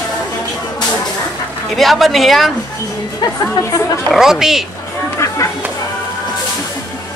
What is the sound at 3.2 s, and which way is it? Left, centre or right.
Speech, left.